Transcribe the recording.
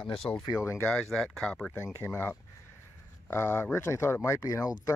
In this old field, and guys, that copper thing came out. Originally thought it might be an old